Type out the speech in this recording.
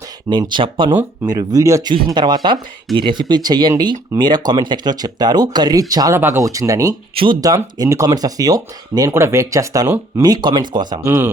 నేను చెప్పను, మీరు వీడియో చూసిన తర్వాత ఈ రెసిపీ చెయ్యండి, మీరే కామెంట్ సెక్షన్లో చెప్తారు కర్రీ చాలా బాగా వచ్చిందని. చూద్దాం ఎన్ని కామెంట్స్ వస్తాయో, నేను కూడా వెయిట్ చేస్తాను మీ కామెంట్స్ కోసం.